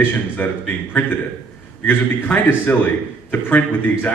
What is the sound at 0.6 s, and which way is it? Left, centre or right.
Speech, left.